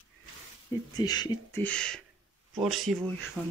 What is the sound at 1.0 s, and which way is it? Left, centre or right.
Speech, centre.